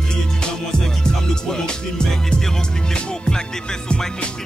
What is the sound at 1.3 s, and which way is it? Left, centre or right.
Music, centre.